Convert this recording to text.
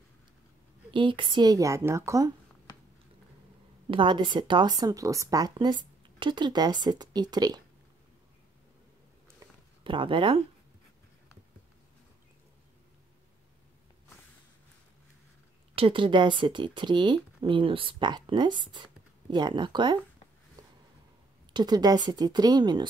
X je jednako 28 plus 15, 43. Provera. 43 minus 15 jednako je 43 minus